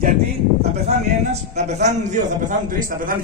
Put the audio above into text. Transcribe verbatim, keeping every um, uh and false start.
Γιατί θα πεθάνει ένας, θα πεθάνουν δύο, θα πεθάνουν τρεις, θα πεθάνουν.